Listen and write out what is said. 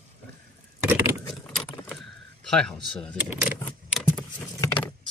太好吃了，这个。